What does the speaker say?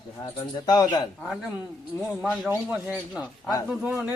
હા, તમે જતા હો તાન. હા, તે હું મારે જવું પડશે એટલે આજનું થોડું.